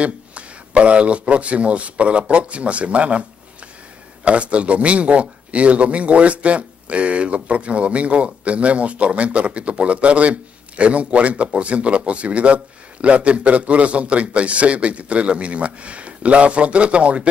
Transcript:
Para la próxima semana, hasta el domingo, y el domingo el próximo domingo, tenemos tormenta, repito, por la tarde, en un 40% la posibilidad. La temperatura son 36, 23 la mínima. La frontera tamaulipeca.